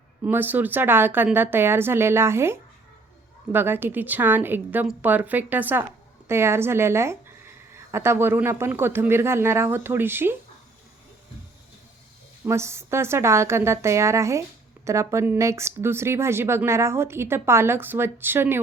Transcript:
मसूरचा डाळ कांदा तयार झालेला आहे. बघा किती छान एकदम परफेक्ट असा तयार झालेला आहे. आता वरून आपण कोथिंबीर घालणार आहोत थोडीशी. मस्त असा डाळ कांदा तयार आहे. तर आपण नेक्स्ट दुसरी भाजी बघणार आहोत. इथं पालक स्वच्छ.